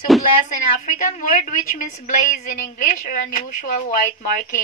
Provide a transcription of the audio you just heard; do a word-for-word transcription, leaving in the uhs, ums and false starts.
So bless, an African word which means blaze in English or unusual white marking.